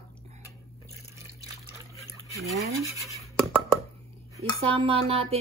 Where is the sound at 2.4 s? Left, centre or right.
Centre.